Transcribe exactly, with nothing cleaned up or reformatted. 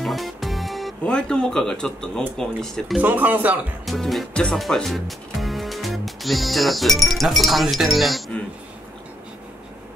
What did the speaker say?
ホワイトモカがちょっと濃厚にしてる。その可能性あるね。こっちめっちゃさっぱりしてる。めっちゃ夏。夏感じてんね。うん。